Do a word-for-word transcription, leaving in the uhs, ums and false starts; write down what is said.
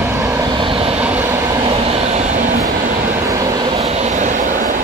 (no speech)